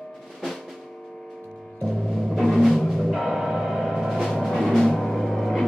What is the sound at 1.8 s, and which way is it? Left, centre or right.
Timpani, centre.